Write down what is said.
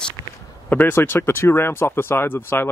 I basically took the two ramps off the sides of the side.